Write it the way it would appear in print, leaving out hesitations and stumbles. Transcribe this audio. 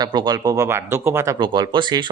প্রকল্প বা বার্ধক্য ভাতা প্রকল্প, সেই।